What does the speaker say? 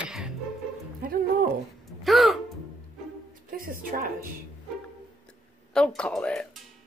I don't know. This place is trash. Don't call it.